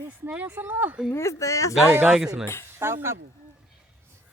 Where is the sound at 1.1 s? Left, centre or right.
Left.